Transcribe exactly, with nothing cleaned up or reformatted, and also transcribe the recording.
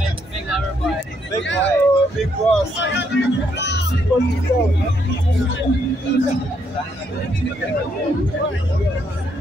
Big lover boy. Big boy. Big boss.